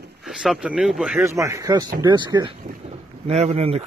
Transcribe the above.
Something new, but here's my custom disket. Nevin and the